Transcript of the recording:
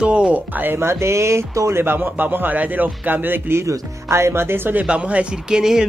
Además de esto, les vamos a hablar de los cambios de equilibrios. Además de eso, les vamos a decir quién es el